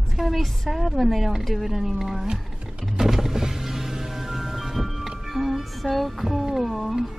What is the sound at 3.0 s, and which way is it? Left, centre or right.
Music, centre.